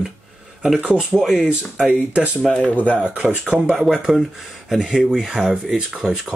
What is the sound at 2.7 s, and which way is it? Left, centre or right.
Speech, left.